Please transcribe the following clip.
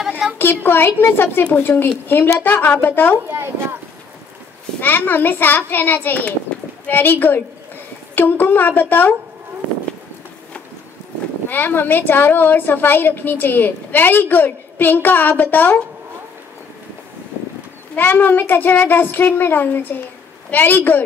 Keep quiet, मैं सबसे पूछूंगी। हेमलता, आप बताओ। मैम, हमें साफ रहना चाहिए। Very good. कुमकुम, आप बताओ। मैम, हमें चारों ओर सफाई रखनी चाहिए। Very good. Priyanka, आप बताओ। मैम, हमें कचरा डस्टबिन में डालना चाहिए। Very good.